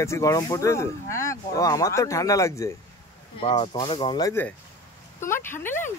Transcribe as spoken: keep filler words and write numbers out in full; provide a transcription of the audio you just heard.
গরম পড়তেছে? হ্যাঁ। ও, আমার তো ঠান্ডা লাগছে। বা তোমাদের গরম লাগছে? তোমার ঠান্ডা লাগছে?